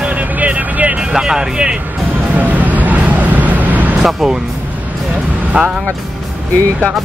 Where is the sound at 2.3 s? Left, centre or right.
Right.